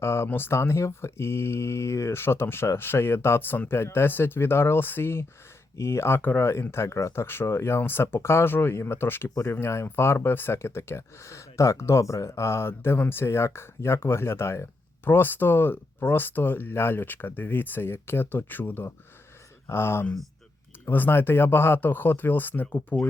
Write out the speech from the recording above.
Мустангів. І що там ще? Ще є Datsun 510 від RLC і Acura Integra. Так що я вам все покажу, і ми трошки порівняємо фарби, всяке таке. Так, добре, дивимося, як виглядає. Просто, просто лялючка. Дивіться, яке то чудо. Ви знаєте, я багато Hot Wheels не купую.